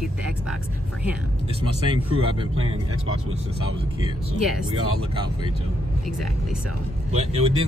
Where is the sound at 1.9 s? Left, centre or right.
Centre.